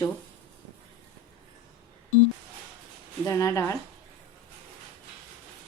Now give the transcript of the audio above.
धणा डाळ.